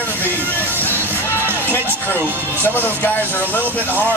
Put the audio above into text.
The catch crew. Some of those guys are a little bit hard.